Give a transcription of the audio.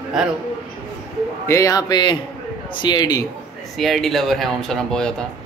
Hello, ये यहाँ पे CID lover हैं ओम शर्मा बहुत ज़्यादा।